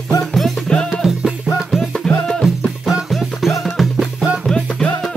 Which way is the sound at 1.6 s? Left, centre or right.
Centre.